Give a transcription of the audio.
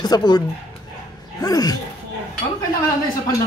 Sa food. Parang kailangan natin isa pa.